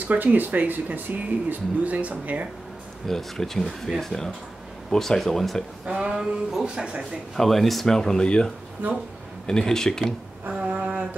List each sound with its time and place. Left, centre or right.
0.0 s speech: right
3.1 s speech: centre
5.9 s speech: centre
7.3 s speech: centre
9.5 s speech: centre
10.7 s a sound: right